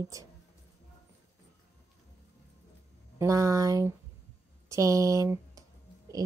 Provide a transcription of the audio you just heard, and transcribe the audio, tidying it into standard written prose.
9, 10.